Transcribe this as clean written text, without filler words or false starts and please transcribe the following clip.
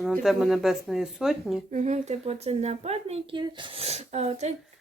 На тему Небесної Сотні. Угу, типу, це нападники, а оце.